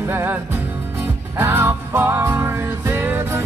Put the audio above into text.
How far is it?